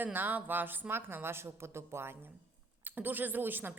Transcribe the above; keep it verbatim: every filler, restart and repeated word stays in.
На ваш смак, на ваше вподобання. Дуже зручно.